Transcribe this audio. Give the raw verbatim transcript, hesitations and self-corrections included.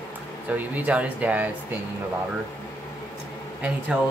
So he reads out his dad's thingy-mabobber, and he tells